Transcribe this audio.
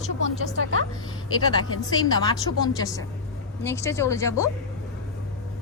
850 টাকা। এটা দেখেন, সেম দাম 850-এ। নেক্সটে চলে যাব।